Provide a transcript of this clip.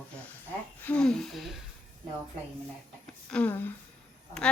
കൂട്ടി വെക്കട്ടെ. ആദ്യം തീ ലോ ഫ്ലെയിമിലാട്ടെ.